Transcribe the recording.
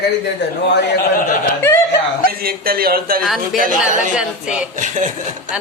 કરી દેજો, નો આવી એક તો 41 48. આન બેનના લગ્ન છે.